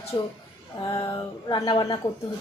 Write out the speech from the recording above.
রান্না বান্না করতে হচ্ছে।